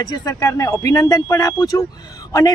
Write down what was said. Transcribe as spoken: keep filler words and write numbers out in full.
રાજ્ય સરકારને અભિનંદન પણ આપું છું અને.